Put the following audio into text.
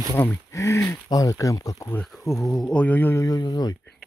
Kępami. Ale kępka kurek. Oj, oj, oj, oj, oj, oj.